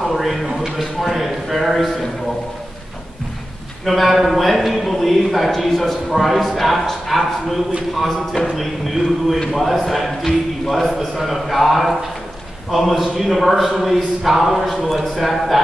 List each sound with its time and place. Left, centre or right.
0.0 s speech: centre
3.8 s speech: centre
8.4 s speech: left
9.5 s speech: centre